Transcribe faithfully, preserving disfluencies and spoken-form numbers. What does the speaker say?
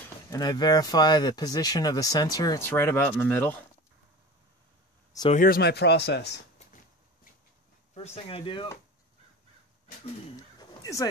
And I verify the position of the sensor. It's right about in the middle. So here's my process. First thing I do is I